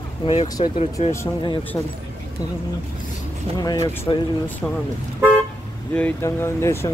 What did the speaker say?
정말 역사에 주의 성령 역사를 정말 역사에 주를 성하며 이 땅 내.